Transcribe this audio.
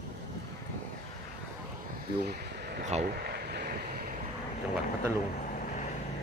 วิวภูเขา จังหวัดพัทลุง